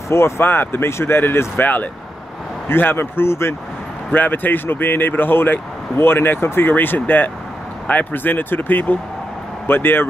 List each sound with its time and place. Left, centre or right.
0.1 s speech: left
2.7 s speech: left
4.1 s speech: left